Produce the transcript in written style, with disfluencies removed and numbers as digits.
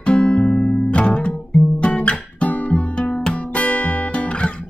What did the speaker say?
(no speech)